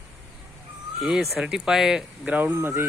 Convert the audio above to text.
हे सर्टिफाय ग्राउंडमध्ये.